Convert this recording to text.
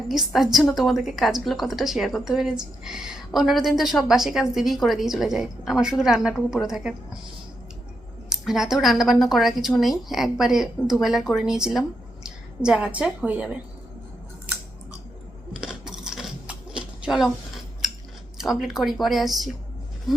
ভাগ্যিস তার জন্য তোমাদেরকে কাজগুলো কতটা শেয়ার করতে পেরেছি। অন্যান্য দিন তো সব বাসি কাজ দিদিই করে দিয়ে চলে যায়, আমার শুধু রান্নাটুকু পড়ে থাকে। রাতেও রান্না বান্না করার কিছু নেই, একবারে দুবেলা করে নিয়েছিলাম, যা আছে হয়ে যাবে। চলো কমপ্লিট করি, পরে আসছি।